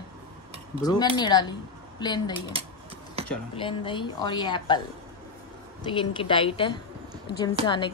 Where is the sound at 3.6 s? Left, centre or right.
Centre.